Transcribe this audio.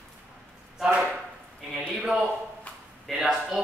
¿Sabe? En el libro de las